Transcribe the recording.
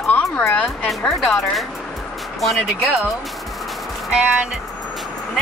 Amra and her daughter wanted to go, and